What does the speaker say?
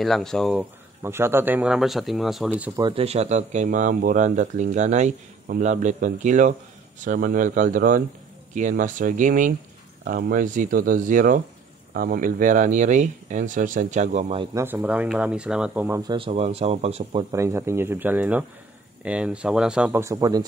Lang. So, mag-shoutout tayo mga numbers sa ating mga solid supporters. Shoutout kay Ma'am Burandat Lingganay, Ma'am Lablet Bankilo, Sir Manuel Calderon, Kian Master Gaming, Mercy 220, Ma'am Elvera Neri, and Sir Santiago Amait, no? So maraming maraming salamat po, Ma'am Sir, sa walang sawang pag-support pa rin sa ating YouTube channel, no? And sa walang sawang pag-support din.